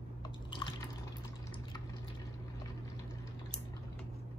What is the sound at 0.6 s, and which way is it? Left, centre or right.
Drip, centre.